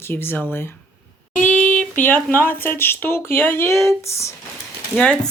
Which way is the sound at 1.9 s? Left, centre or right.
Left.